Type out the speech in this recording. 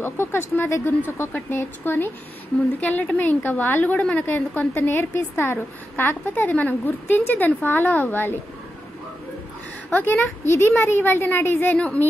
ఒక్కొక్క కస్టమర్ దగ్గర నుంచి ఒక్కొక్కటి నేర్చుకొని ముందుకెళ్ళటమే. ఇంకా వాళ్ళు కూడా మనకు కొంత నేర్పిస్తారు, కాకపోతే అది మనం గుర్తించి దాన్ని ఫాలో అవ్వాలి. ఓకేనా? ఇది మరి ఇవాళ నా డిజైను. మీ